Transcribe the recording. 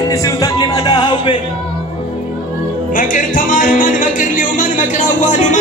ሲውተኒም አዳሃውቤ መቅር ተማሩመን መቅር ሊውመን መቅር አዋዱመን።